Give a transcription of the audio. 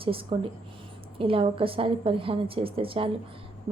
చేసుకోండి. ఇలా ఒక్కసారి పరిహారం చేస్తే చాలు.